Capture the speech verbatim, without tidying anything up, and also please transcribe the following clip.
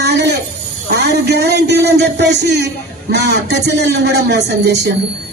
ఆగలే. ఆరు గ్యారంటీలు అని చెప్పేసి మా అక్క చెల్లెళ్ళను కూడా మోసం చేసిండ్రు.